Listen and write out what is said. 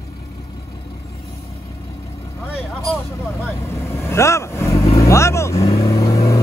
Aí, arrocha agora, vai. Chama! Vai, moço!